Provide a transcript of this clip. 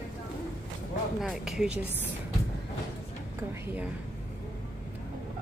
Like, who just got here.